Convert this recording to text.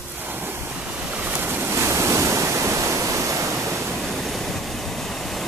(no speech)